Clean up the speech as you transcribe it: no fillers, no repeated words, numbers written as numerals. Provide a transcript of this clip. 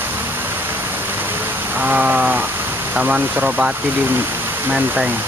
Taman Suropati di Menteng.